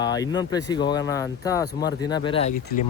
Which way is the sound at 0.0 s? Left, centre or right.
Centre.